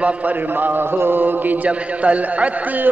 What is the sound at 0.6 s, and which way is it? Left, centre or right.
A man's voice, right.